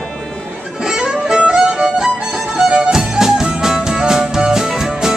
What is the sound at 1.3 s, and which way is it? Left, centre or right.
Music, centre.